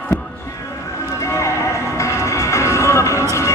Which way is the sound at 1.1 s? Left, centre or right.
Left.